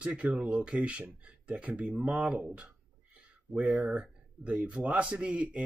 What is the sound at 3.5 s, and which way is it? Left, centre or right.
Speech, centre.